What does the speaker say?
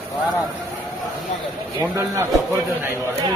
ગોંડલના સફરજન આવ્યા.